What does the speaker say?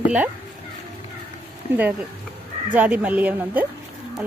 இதில் இந்த ஜாதி மல்லியை வந்து.